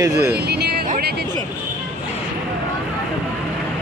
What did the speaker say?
এই যে।